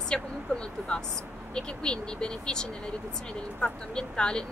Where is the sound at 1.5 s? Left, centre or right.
Centre.